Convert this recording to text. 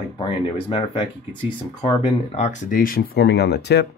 Like brand new. As a matter of fact, you can see some carbon and oxidation forming on the tip.